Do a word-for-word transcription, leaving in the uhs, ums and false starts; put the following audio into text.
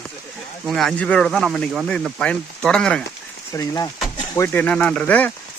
இவங்க அஞ்சு பேரோட தான் நம்ம இன்னைக்கு வந்து இந்த பயணம் தொடங்குறோங்க. சரிங்களா? போயிட்டு என்னென்னன்றது.